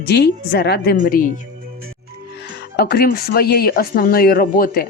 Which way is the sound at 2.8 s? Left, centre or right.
Left.